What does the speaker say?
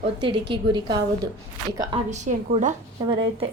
ఒత్తిడికి గురి కావద్దు. ఇక ఆ విషయం కూడా ఎవరైతే.